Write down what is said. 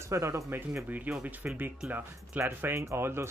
That's why I thought of making a video which will be clarifying all those